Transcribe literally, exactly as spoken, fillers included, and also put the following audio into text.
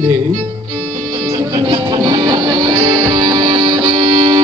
Evening.